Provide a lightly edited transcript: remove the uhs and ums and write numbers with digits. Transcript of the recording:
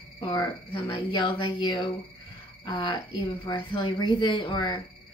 Or somebody yells at you, even for a silly reason, or